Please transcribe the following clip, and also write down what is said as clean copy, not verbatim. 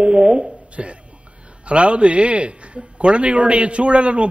சரி, அதாவது குழந்தைகளுடைய சூழலை நம்ம